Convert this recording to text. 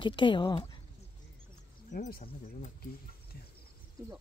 Thế thế rồi.